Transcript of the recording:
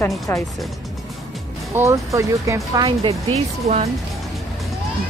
Sanitizer. Also, you can find this one.